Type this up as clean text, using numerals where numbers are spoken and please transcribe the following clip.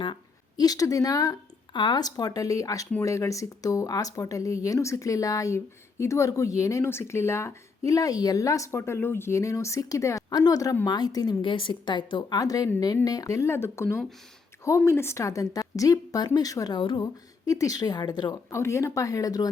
ಇಷ್ಟು ದಿನ ಆ ಸ್ಪಾಟಲ್ಲಿ ಅಷ್ಟು ಮೂಳೆಗಳು ಸಿಕ್ತು, ಆ ಸ್ಪಾಟಲ್ಲಿ ಏನೂ ಸಿಕ್ಕಲಿಲ್ಲ, ಇದುವರೆಗೂ ಏನೇನೂ ಸಿಕ್ಕಲಿಲ್ಲ, ಇಲ್ಲ ಎಲ್ಲ ಸ್ಪಾಟಲ್ಲೂ ಏನೇನೋ ಸಿಕ್ಕಿದೆ ಅನ್ನೋದರ ಮಾಹಿತಿ ನಿಮಗೆ ಸಿಗ್ತಾ ಇತ್ತು. ಆದರೆ ನಿನ್ನೆ ಎಲ್ಲದಕ್ಕೂ ಹೋಮ್ ಮಿನಿಸ್ಟರ್ ಆದಂಥ ಜಿ ಪರಮೇಶ್ವರ್ ಅವರು ಇತಿಶ್ರೀ ಹಾಡಿದ್ರು. ಅವ್ರು ಏನಪ್ಪ ಹೇಳಿದ್ರು?